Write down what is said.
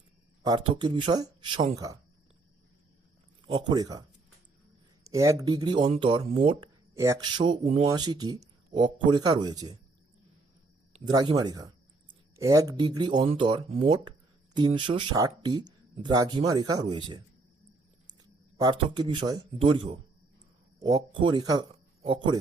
পার্থক্যের বিষয় সংখ্যা। অক্ষরেখা, 1 ডিগ্রি অন্তর মোট 179টি অক্ষরেখা রয়েছে। দ্রাঘিমা রেখা, 1 ডিগ্রি অন্তর মোট 360টি দ্রাঘিমা রেখা রয়েছে। পার্থক্যের বিষয় দৈর্ঘ্য। অক্ষরেখা।